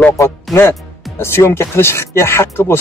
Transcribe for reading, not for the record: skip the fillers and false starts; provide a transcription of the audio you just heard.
Muloqotni syomka qilishga haqqi bo'lsa.